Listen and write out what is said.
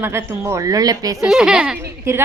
ಮಾತ್ರ ತುಂಬ ಒಳ್ಳೊಳ್ಳೆ ಪ್ಲೇಸಸ್ ಇದೆ. ತಿರ್ಗಾ.